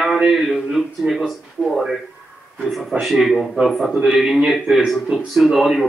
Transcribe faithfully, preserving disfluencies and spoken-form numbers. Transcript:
Le, le ultime cose di cuore le fa- facevo, ho fatto delle vignette sotto pseudonimo.